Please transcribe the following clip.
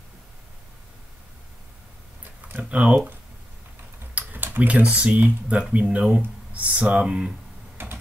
And now we can see that we know some